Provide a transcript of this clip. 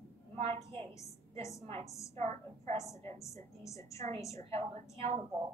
My case, this might start a precedence that these attorneys are held accountable.